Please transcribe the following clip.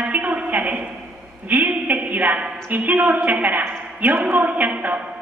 8号車です。自由席は1号車から4号車と。